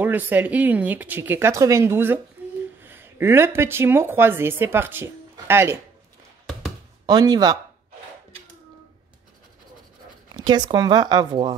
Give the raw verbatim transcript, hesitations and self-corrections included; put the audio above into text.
Le seul et unique, ticket quatre-vingt-douze. Le petit mot croisé, c'est parti. Allez, on y va. Qu'est-ce qu'on va avoir?